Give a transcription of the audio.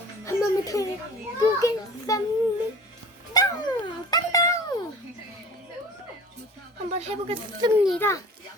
한번 해보겠습니다. 땅! 땅땅! 한번 해보겠습니다.